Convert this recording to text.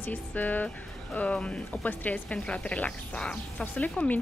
Zis să o păstrezi pentru a te relaxa sau să le combini.